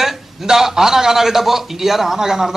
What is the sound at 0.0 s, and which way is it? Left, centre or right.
A man's voice, centre.